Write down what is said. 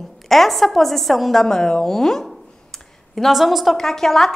Essa posição da mão. E nós vamos tocar aqui a